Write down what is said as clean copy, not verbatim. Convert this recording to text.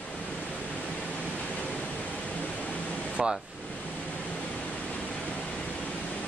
5.